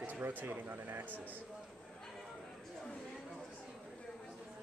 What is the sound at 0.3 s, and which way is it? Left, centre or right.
Speech, right.